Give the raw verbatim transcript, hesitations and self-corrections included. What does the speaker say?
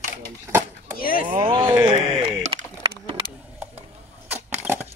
Jest!